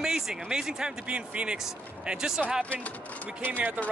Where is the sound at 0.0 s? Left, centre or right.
Centre.